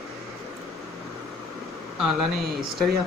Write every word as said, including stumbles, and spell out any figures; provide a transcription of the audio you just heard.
అలానే history of.